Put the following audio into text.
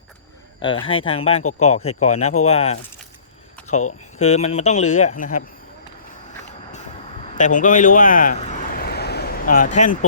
ให้ทางบ้านกกอกเสร็จก่อนนะ เพราะว่า เขาคือมันต้องรื้อนะครับ แต่ผมก็ไม่รู้ว่า แท่น